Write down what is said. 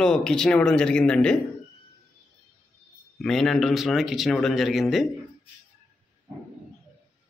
Kitchen ఇవ్వడం జరిగిందండి. Main ఎంట్రన్స్లోనే kitchen ఇవ్వడం జరిగింది.